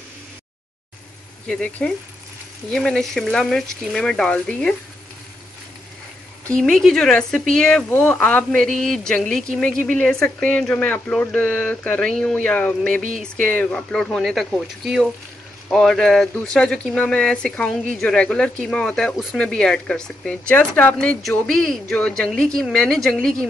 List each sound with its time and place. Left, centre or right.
1.5 s speech: centre
6.5 s speech: centre
12.1 s speech: centre
20.5 s speech: centre
21.5 s speech: centre